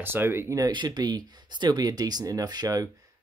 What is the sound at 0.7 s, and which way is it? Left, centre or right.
Speech, right.